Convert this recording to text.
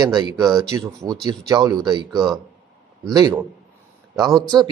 的一个技术服务、技术交流的一个内容。然后这边。